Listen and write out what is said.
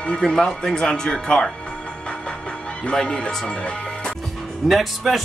You can mount things onto your car. You might need it someday. Next special.